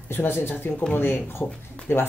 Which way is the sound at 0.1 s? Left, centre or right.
Left.